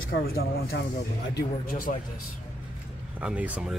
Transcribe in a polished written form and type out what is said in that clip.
This car was done a long time ago, but I do work just like this. I need some of this.